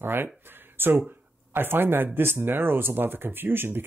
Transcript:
All right. So I find that this narrows a lot of the confusion.